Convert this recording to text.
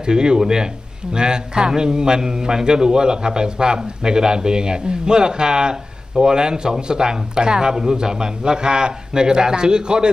ถืออยู่เนี่ยนะ ค่ะ มันก็ดูว่าราคาแปลงสภาพในกระดานเป็นยังไง เมื่อราคา warrant 2สตางค์แปลงสภาพเป็นหุ้นสามัญราคาในกระดานซื้อเขาได้